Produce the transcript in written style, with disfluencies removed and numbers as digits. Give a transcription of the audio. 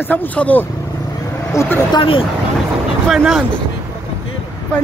Es abusador. Usted está bien. Fernández.